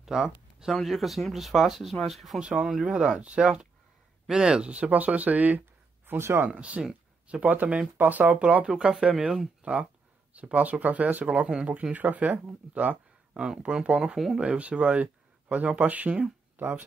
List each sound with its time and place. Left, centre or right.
0.0 s a sound: centre
0.7 s speech: centre
2.8 s speech: centre; by 5.6 s right
6.0 s speech: right
6.5 s speech: right
9.6 s a sound: right
10.3 s speech: right
13.4 s speech: centre
14.4 s speech: right
16.5 s speech: right